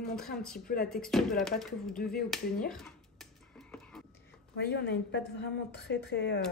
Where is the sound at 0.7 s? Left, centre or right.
Left.